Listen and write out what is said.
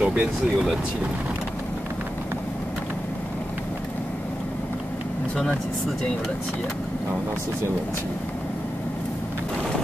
左边是有冷气的。你说那几四间有冷气啊？啊，那四间冷气。